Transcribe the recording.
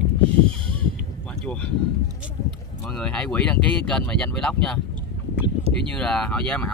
Quá chua. Mọi người hãy quỷ đăng ký cái kênh mà Danh Vlog nha. Kiểu như là họ giả mạo.